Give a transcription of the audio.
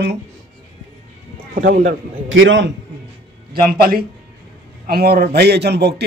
ଫଟାମୁଣ୍ଡାର ଭାଇ। କିରଣ ଜାମପାଲି, ଆମର୍ ଭାଇ ଅଛନ୍ ବକ୍ଟି।